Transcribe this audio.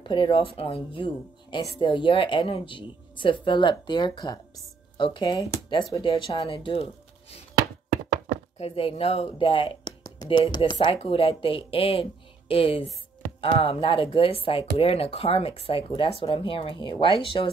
Put it off on you and steal your energy to fill up their cups. Okay? That's what they're trying to do. Because they know that the cycle that they in is not a good cycle. They're in a karmic cycle. That's what I'm hearing here. Why he shows